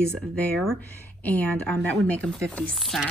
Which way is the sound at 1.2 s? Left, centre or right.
Left.